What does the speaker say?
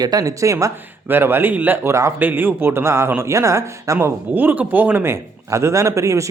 கேட்டால் நிச்சயமாக வேறு வழி இல்லை, ஒரு of day leave போட்டு தான் ஆகணும். ஏன்னா நம்ம ஊருக்கு போகணுமே, அதுதானே பெரிய விஷயம்.